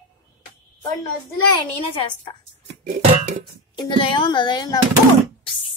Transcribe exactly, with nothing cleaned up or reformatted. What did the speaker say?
కొన్ని వద్దులే, నేనే చేస్తా. ఇందులో ఏముంది? అదే.